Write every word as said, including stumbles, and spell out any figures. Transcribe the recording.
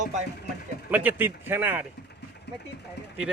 ไปมันจะ มันจะติดข้างหน้าดิ ไม่ติดไปเลย ติด.